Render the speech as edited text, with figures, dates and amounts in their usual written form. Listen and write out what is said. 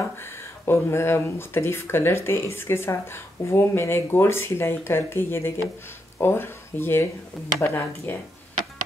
और मुख्तलिफ़ कलर थे इसके साथ, वो मैंने गोल सिलाई करके ये देखें और ये बना दिया है।